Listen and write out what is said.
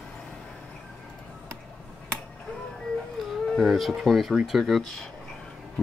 Alright, so 23 tickets.